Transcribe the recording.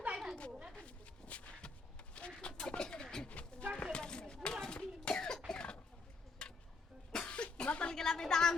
বোতল গেলা।